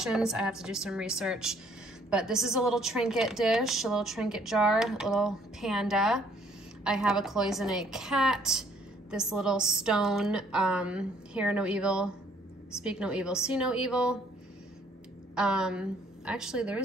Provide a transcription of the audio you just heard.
I have to do some research, but this is a little trinket dish, a little trinket jar, a little panda. I have a cloisonne cat, this little stone, hear no evil, speak no evil, see no evil. Actually, there